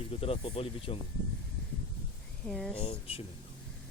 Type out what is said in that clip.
Go teraz powoli wyciągnij. Jest. O, trzymaj go.